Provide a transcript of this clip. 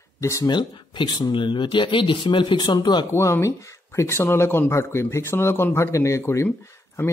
Decimal ফ্ৰেকশ্যনলৈ আনিলোঁ। এতিয়া এই ডেচিমেল ফ্ৰেকশ্যনটো আকৌ আমি ফ্ৰেকশ্যনলৈ কনভাৰ্ট কৰিম। ফ্ৰেকশ্যনলৈ কনভাৰ্ট কেনেকৈ কৰিম? আমি